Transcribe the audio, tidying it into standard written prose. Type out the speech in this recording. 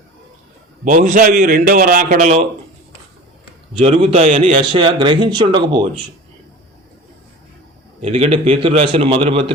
బహుశా ఇవి రెండవ రాకడలో జరుగుతాయని యెషయా గ్రహించి ఉండకపోవచ్చు. ఎందుకంటే పేతురు రాసిన మొదటి పత్రిక.